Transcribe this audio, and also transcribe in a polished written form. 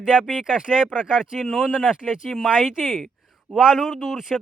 अद्याप कसल्याही प्रकारची नोंद नसल्याची माहिती वालूर दूरक्षेत्र.